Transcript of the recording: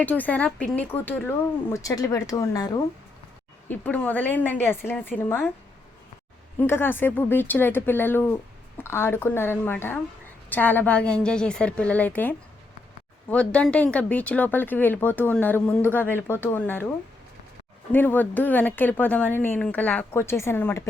చూసారా, పిన్ని కూతుర్లు ముచ్చట్లు పెడుతూ ఉన్నారు. ఇప్పుడు మొదలైందండి అసలైన సినిమా. ఇంకా కాసేపు బీచ్లో అయితే పిల్లలు ఆడుకున్నారనమాట. చాలా బాగా ఎంజాయ్ చేశారు పిల్లలైతే. వద్దంటే ఇంకా బీచ్ లోపలికి వెళ్ళిపోతూ ఉన్నారు, ముందుగా వెళ్ళిపోతూ ఉన్నారు. నేను వద్దు వెనక్కి వెళ్ళిపోదామని నేను ఇంకా లాక్కొచ్చేసాను అనమాట.